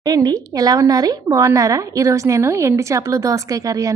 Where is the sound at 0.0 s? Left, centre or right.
Right.